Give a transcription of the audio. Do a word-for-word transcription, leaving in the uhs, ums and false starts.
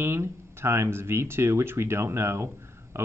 Times V two, which we don't know,